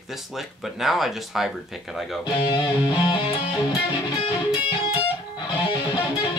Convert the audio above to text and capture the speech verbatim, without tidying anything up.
This lick, but now I just hybrid pick it. I go.